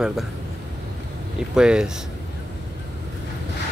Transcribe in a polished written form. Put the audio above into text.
¿Verdad? Y pues.